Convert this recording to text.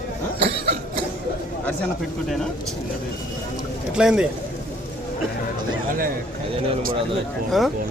అరిసెన పెట్టుకుంటేనా? ఎట్లయింది? 15,300. ఆ?